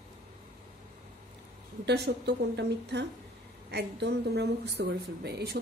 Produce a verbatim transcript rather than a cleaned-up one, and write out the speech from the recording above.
কোনটা সত্য কোনটা মিথ্যা একদম তোমরা মুখস্থ করে ফেলবে। এই।